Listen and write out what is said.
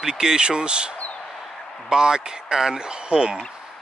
Applications, back and home.